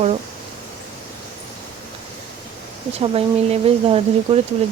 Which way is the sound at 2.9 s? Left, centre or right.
Right.